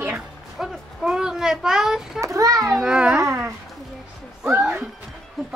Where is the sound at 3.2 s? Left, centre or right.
Right.